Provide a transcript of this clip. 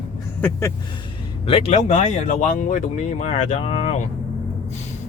เล็กแล้วไงระวังไว้ตรงนี้มาเจ้า